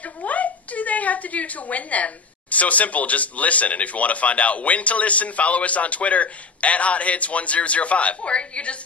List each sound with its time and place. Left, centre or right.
0.0 s a woman's voice: left